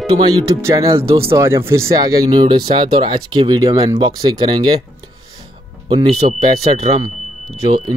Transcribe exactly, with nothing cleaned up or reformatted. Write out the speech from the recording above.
To my YouTube channel. दोस्तों आज हम फिर से आ गए न्यू वीडियो के साथ और आज के वीडियो में अनबॉक्सिंग करेंगे उन्नीस सौ पैंसठ रम जो।